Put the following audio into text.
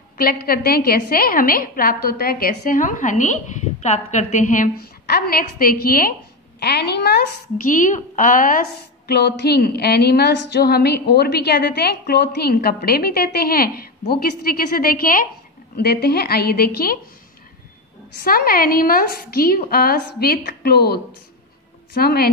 Collect करते हैं, कैसे हमें प्राप्त होता है, कैसे हम हनी प्राप्त करते हैं। अब नेक्स्ट देखिए, animals give us clothing. Animals जो हमें और भी क्या देते हैं, क्लोथिंग, कपड़े भी देते हैं। वो किस तरीके से देते हैं, आइए देखिए। Some animals give us with clothes. Some